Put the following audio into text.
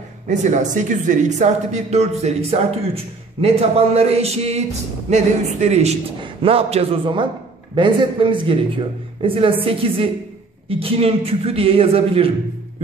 Mesela 8 üzeri x artı 1, 4 üzeri x artı 3. Ne tabanları eşit ne de üstleri eşit. Ne yapacağız o zaman? Benzetmemiz gerekiyor. Mesela 8'i 2'nin küpü diye yazabilirim.